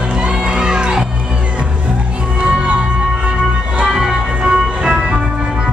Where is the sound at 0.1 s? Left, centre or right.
Right.